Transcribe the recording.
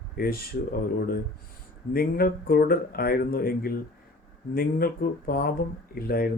യേശു അവരോട്, നിങ്ങൾ കുരുടർ ആയിരുന്നു എങ്കിൽ നിങ്ങൾക്കു പാപം ഇല്ലായിരുന്നു.